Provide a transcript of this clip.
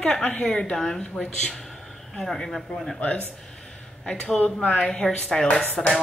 I got my hair done, which I don't remember when it was. I told my hairstylist that I